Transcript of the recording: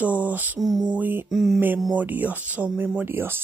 Sos muy memorioso, memorioso.